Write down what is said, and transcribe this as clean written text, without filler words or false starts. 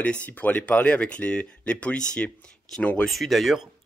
Pour aller parler avec les policiers, qui n'ont reçu d'ailleurs